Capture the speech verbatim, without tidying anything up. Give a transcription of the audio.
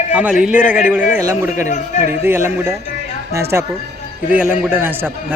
ಆಮೇಲೆ ಇಲ್ಲಿರೋ ಗಾಡಿಗಳೆಲ್ಲ ಯಲ್ಲಮ್ಮಗುಡ್ಡ ಗಾಡಿಗಳು ನೋಡಿ. ಇದು ಯಲ್ಲಮ್ಮಗುಡ್ಡ ನಾನ್ ಸ್ಟಾಪು, ಇದು ಯಲ್ಲಮ್ಮಗುಡ್ಡ ನಾನ್ ಸ್ಟಾಪ್.